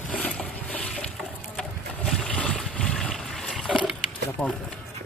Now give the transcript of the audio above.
এটা 50।